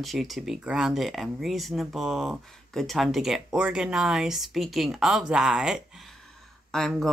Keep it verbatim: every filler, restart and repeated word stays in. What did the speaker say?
You to be grounded and reasonable. Good time to get organized. Speaking of that, I'm going.